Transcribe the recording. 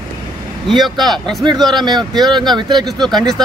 ఈ యొక్క press meet ద్వారా మేము తీవ్రంగా వ్యతిరేకిస్తూ ఖండిస్తాం.